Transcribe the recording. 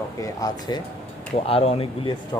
স্টকে আছে। তো আরও অনেকগুলি স্টক।